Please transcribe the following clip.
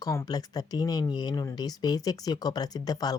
Complex 39A నుండి SpaceX యొక్క ప్రసిద్ధ.